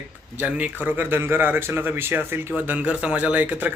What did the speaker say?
ज्यांनी खरोखर धनगर आरक्षणाचा विषय असेल किंवा धनगर समाजाला एकत्र.